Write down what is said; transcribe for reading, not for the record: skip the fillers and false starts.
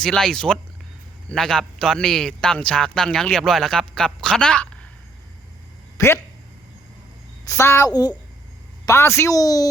สิไลฟ์สด นะครับ ตอนนี้ตั้งฉากตั้งหยังเรียบร้อยแล้วครับ กับคณะ เพชร ซาอุ ปลาซิว